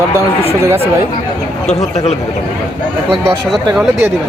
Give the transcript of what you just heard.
দরদামের কি সুযোগ আছে ভাই? 10,000 টাকা হলে দিতে পারবো। 1,10,000 টাকা হলে দিয়ে দিবেন।